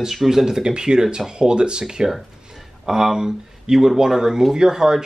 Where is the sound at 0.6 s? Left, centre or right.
Centre.